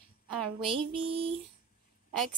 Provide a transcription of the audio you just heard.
Wavy X.